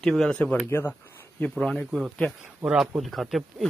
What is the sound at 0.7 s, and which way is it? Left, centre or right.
Speech, left.